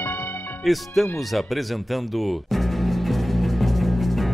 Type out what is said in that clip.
Estamos apresentando.